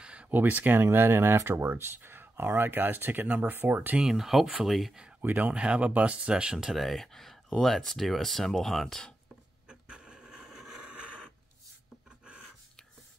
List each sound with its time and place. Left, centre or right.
0.0 s a sound: centre
0.3 s speech: right
4.0 s speech: centre
5.2 s speech: right
5.5 s speech: centre
6.7 s speech: centre
9.7 s a sound: centre
10.8 s neigh: centre